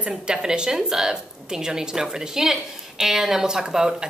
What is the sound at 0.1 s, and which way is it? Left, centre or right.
A woman's voice, centre.